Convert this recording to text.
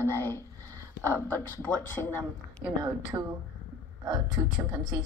But watching them, you know, two chimpanzees.